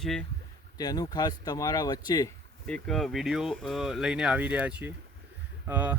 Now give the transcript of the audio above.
છે તેનું ખાસ તમારા વચ્ચે એક વિડીયો લઈને આવી રહ્યા છીએ.